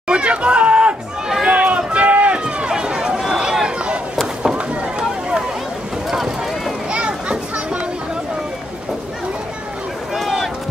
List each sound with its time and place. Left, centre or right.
0.1 s chatter: right
1.5 s run: centre
2.4 s run: centre
6.0 s boat: centre
6.9 s children playing: centre